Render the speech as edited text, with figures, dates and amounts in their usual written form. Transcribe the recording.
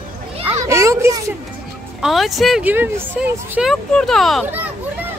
Yok hiçbir şey. Ağaç ev gibi bir şey, hiçbir şey yok burada. Burada.